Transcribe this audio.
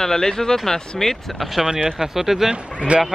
על ה ledge הזאת מהסמית, עכשיו אני אלך לעשות את זה, ואחר